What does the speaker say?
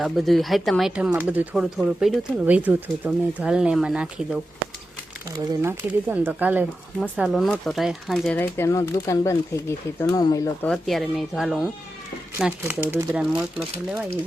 આ બધું હાઈતમ આઈટમમાં બધું થોડું થોડું પડ્યું હતું ને, વધ્યું હતું, તો મેં હાલને એમાં નાખી દઉં. આ બધું નાખી દીધું ને, તો કાલે મસાલો નહોતો, સાંજે રાતે નો દુકાન બંધ થઈ ગઈ હતી તો ન મળ્યો. તો અત્યારે મેં હાલો હું નાખી દઉં. રુદ્રાને મોકલો તો લેવા. એ.